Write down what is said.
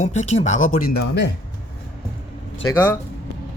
패킹 막아버린 다음에 제가.